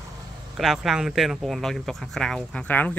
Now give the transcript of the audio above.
ក្តៅខ្លាំងមែនទែនបងប្អូន។ ឡូវខ្ញុំទៅខាងក្រៅ ខាងក្រៅនោះ។